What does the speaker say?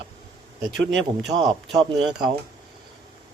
แต่ชุดนี้ผมชอบเนื้อเขา